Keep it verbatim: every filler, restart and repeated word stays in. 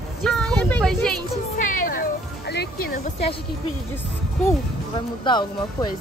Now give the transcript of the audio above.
Desculpa, Ai, gente, sério. Arlequina, você acha que pedir desculpa vai mudar alguma coisa?